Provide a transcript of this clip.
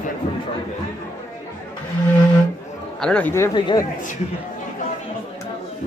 From trumpet? I don't know, he did it pretty good.